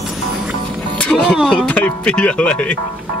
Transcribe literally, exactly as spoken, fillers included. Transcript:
好低 B 啊你！